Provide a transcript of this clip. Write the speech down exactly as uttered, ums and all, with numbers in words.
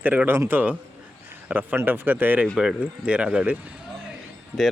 తిరగడంతో rough and టఫ్గా తయారైపోయాడు ధీరాగాడు.